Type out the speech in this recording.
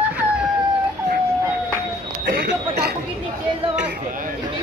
सोचो पटाखों की इतनी तेज आवाज से।